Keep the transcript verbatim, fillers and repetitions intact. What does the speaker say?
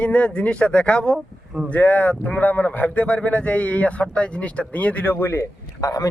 জিনিসটা দেখাবো যে তোমরা মানে ভাবতে পারবে না যে এই এই আসরটাই জিনিসটা দিয়ে দিল বলে। আর আমি।